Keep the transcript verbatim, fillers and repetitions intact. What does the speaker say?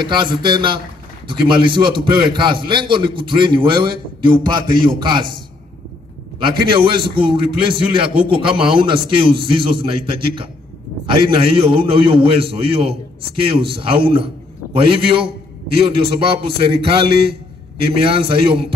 Kazi tena, tukimaliziwa tupewe kazi. Lengo ni kutrain wewe ndio upate hiyo kazi, lakini hauwezi ku replace yule yako huko kama hauna skills hizo zinahitajika. Haina hiyo, hauna hiyo uwezo, hiyo skills hauna. Kwa hivyo hiyo ndio sababu serikali imeanza hiyo.